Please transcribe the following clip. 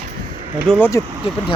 เดี๋ยวดูรถหยุดเป็นแถว